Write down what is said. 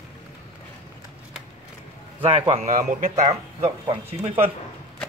Dài khoảng 1m8, rộng khoảng 90 phân.